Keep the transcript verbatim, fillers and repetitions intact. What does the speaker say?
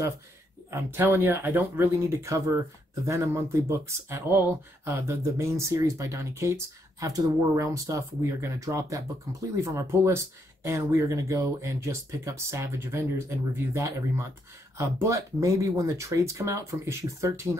Stuff. I'm telling you, I don't really need to cover the Venom monthly books at all. Uh, the, the main series by Donny Cates. After the War Realm stuff, we are gonna drop that book completely from our pull list, and we are gonna go and just pick up Savage Avengers and review that every month. Uh, but maybe when the trades come out from issue thirteen